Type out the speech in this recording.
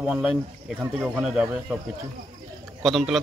Online, এখান থেকে ওখানে যাবে সব কিছু। কদমতলা।